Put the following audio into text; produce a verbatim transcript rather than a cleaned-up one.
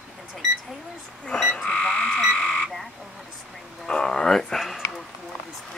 You can take Taylor's Creek to Vontae and then back over to Spring Road. All right. Detour for this.